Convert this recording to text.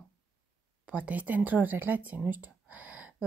Poate este într-o relație, nu știu.